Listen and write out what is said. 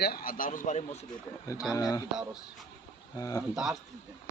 আর দারস বাড়ি মসজিদ এটা। এটা নাম একই দারস। হ্যাঁ। দার্স দিতেন।